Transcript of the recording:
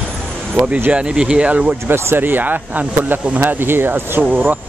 وبجانبه الوجبة السريعة. أنقل لكم هذه الصورة.